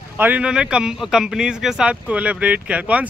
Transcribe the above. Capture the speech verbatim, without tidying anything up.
और इन्होंने कम, कंपनीज के साथ कोलेबरेट किया। कौन?